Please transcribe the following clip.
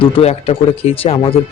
দুটো একটা করে খেয়েছে। আমাদের।